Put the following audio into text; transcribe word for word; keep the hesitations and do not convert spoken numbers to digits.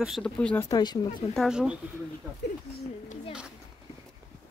Zawsze do późna staliśmy na cmentarzu.